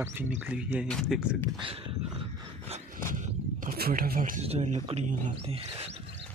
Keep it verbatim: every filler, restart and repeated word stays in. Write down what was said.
काफ़ी निकली हुई है, ये देख सकते हैं। तो फटाफट से जो है लकड़ियाँ लाते हैं।